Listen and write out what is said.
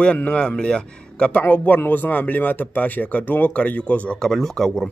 Yɛn niŋ amiliya ka paɣa ŋɔ bɔri ni o zaŋ amiliya maa ti paai shɛli ka doo ŋɔ ka di yiko zuɣu ka bi luhi ka wurim.